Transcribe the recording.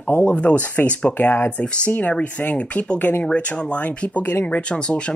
All of those Facebook ads, they've seen everything, people getting rich online, people getting rich on social